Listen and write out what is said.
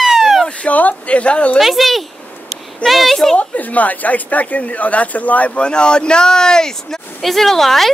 They don't show up. Is that a little? I see. They don't show up as much. I expected. Oh, that's a live one. Oh, nice. Is it alive?